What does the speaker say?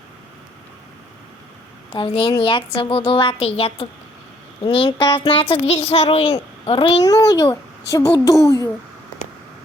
Та блін, як це будувати? Я тут. Мені інтересно, я тут більше руйную чи будую.